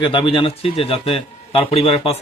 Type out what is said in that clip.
দাবি জানাচ্ছি যে যাতে তার পরিবারের পাশে।